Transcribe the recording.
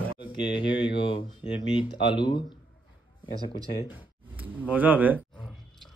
Okay, here we go. ये meat आलू ऐसा कुछ है। मजा है।